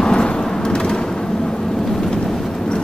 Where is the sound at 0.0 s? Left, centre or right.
Centre.